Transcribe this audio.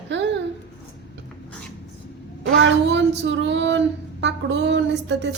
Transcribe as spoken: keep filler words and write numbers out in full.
हा, वाळवून चुरून पाकडून नुसतं ते.